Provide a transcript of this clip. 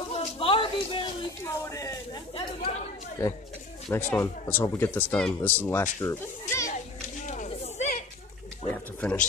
Barbie barely floated. Okay, next one. Let's hope we get this done. This is the last group. This is it. This is it. We have to finish.